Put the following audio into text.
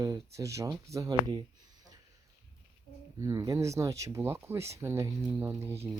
Це жах взагалі. Я не знаю, чи була колись в мене гнійна ангіна.